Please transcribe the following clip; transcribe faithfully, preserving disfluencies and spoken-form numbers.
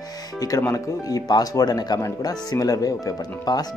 ఇక్కడ మనకు ఈ పాస్వర్డ్ అనే కమాండ్ కూడా సిమిలర్ వే ఉపయోగపడుతుంది. పాస్.